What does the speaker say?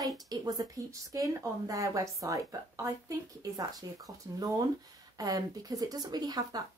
It was a peach skin on their website, but I think it is actually a cotton lawn because it doesn't really have that